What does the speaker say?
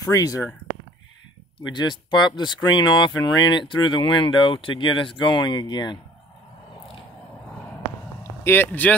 Freezr. We just popped the screen off and ran it through the window to get us going again. It just